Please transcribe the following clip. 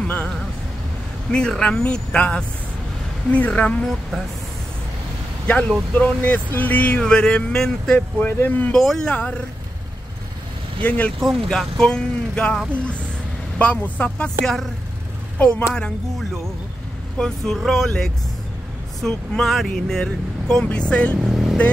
Ramas, ni ramitas, ni ramotas. Ya los drones libremente pueden volar. Y en el Conga Bus vamos a pasear. Omar Angulo con su Rolex Submariner con bisel de